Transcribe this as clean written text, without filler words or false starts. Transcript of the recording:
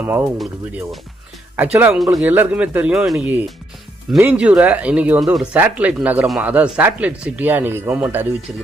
உங்களுக்கு வீடியோ வரும். ஆக்சுவலாக உங்களுக்கு எல்லாருக்குமே தெரியும், இன்றைக்கி மீஞ்சூரை இன்றைக்கி வந்து ஒரு சேட்டலைட் நகரமாக, அதாவது சேட்டலைட் சிட்டியாக இன்றைக்கி கவர்மெண்ட் அறிவிச்சிருக்கு.